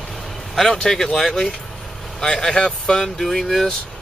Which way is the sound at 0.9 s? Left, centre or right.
Centre.